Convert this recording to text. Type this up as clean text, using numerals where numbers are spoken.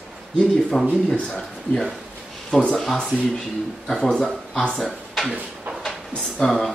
India, from Indian side, yeah, for the RCEP, for the RCEP, yeah.